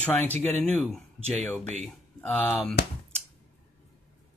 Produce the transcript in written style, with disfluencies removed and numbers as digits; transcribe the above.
Trying to get a new JOB.